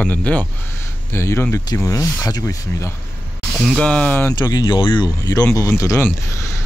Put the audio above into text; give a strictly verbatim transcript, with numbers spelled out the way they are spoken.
봤는데요. 네, 이런 느낌을 가지고 있습니다. 공간적인 여유 이런 부분들은.